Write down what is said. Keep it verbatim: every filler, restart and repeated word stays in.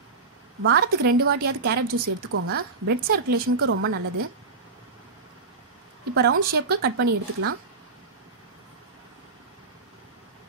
வாரத்துக்கு ரெண்டு வாட்டியாவது carrot juice எடுத்துக்கோங்க. பிளட் சர்க்குலேஷனுக்கு ரொம்ப நல்லது. இப்போ ரவுண்ட் ஷேப்க்கு கட் பண்ணி எடுத்துக்கலாம்.